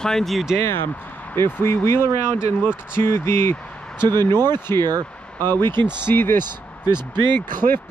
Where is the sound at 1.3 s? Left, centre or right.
Left.